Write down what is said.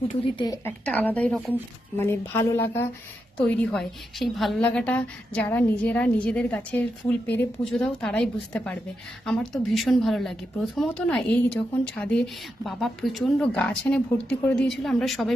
পুজো দিতে একটা আলাদাই রকম মানে ভালো লাগা তৈরি হয়। সেই ভালো লাগাটা যারা নিজেরা নিজেদের গাছের ফুল পেড়ে পুজো দাও তারাই বুঝতে পারবে। আমার তো ভীষণ ভালো লাগে। প্রথমত না, এই যখন ছাদে বাবা প্রচণ্ড গাছ এনে ভর্তি করে দিয়েছিল, আমরা সবাই।